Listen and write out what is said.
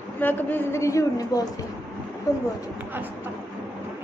मैं कभी ज़िंदगी झूठ नहीं बोलती, तुम बोलते।